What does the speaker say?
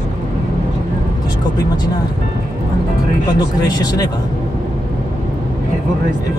Ti scopri immaginare quando cresce se ne va. E vorresti.